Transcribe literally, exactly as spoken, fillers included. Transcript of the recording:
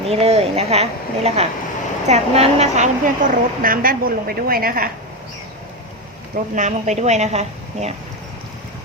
นี่เลยนะคะ นี่แหละค่ะ จากนั้นนะคะเพื่อนๆก็รดน้ำด้านบนลงไปด้วยนะคะ รดน้ำลงไปด้วยนะคะ เนี่ย